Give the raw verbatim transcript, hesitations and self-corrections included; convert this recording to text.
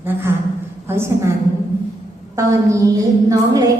นะคะ เพราะฉะนั้น ตอนนี้น้องเล็ก